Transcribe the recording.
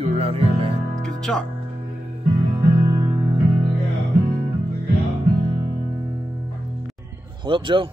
Around here, man. Get the chalk. Well, Joe,